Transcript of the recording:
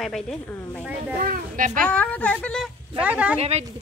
Bye bye they. Bye bye. Bye bye. Bye bye.